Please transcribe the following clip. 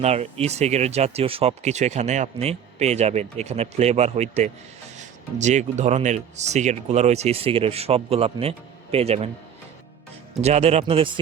আপনার e cigarette জাতীয় সব কিছু এখানে আপনি পেয়ে যাবেন। এখানে ফ্লেভার হইতে যে ধরনের সিগারেটগুলো রয়েছে, ই সিগারেট সবগুলো আপনি পেয়ে যাবেন। যাদের আপনাদের।